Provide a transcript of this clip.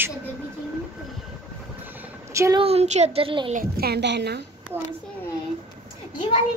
चादर भी चाहिए। चलो हम चादर ले लेते हैं बहना। कौन से हैं? ये वाली।